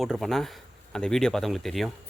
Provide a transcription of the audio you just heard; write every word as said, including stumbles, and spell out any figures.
போட்டிருப்பேன்னா அந்த வீடியோ பார்த்தவங்களுக்கு தெரியும்.